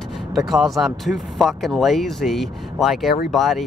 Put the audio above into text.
Because I'm too fucking lazy like everybody.